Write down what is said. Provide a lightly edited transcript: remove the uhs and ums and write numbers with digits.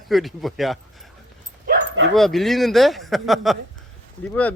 그 리보야. 리보야 밀리는데? 리보야.